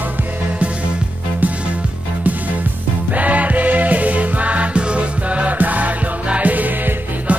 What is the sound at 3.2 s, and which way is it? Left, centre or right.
Music, right.